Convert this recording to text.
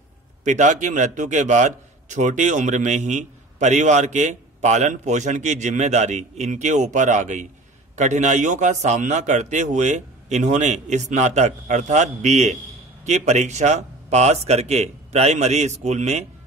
पिता की मृत्यु के बाद छोटी उम्र में ही परिवार के पालन पोषण की जिम्मेदारी इनके ऊपर आ गई। कठिनाइयों का सामना करते हुए इन्होंने स्नातक अर्थात बीए की परीक्षा पास करके प्राइमरी स्कूल में।